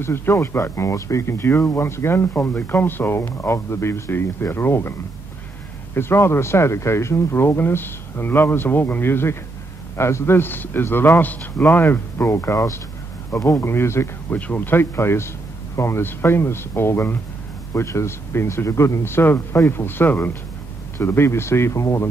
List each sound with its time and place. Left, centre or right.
0.0 s speech: left
3.2 s speech: left
5.9 s speech: left
13.4 s speech: left
13.7 s speech: left
14.3 s speech: left